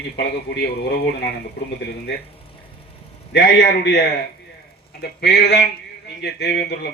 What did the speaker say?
பழகக்கூடிய ஒரு உறவோடு நான் அந்த குடும்பத்தில் இருந்தேன். தியாகியாருடைய அந்த பெயர் தான் இங்கே தேவேந்திர.